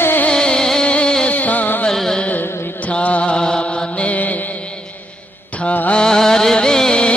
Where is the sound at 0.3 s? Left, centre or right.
Centre.